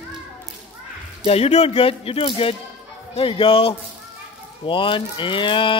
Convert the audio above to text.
Yeah, you're doing good. You're doing good. There you go. One and.